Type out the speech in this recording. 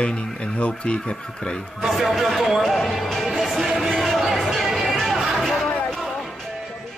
En hulp die ik heb gekregen.